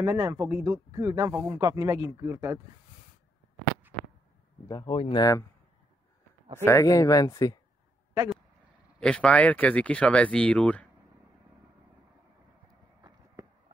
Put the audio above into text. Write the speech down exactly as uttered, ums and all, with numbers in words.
Mert nem fog így kürt, nem fogunk kapni megint kürtöt. De hogy nem. Szegény Venci. Teg- És már érkezik is a vezír úr.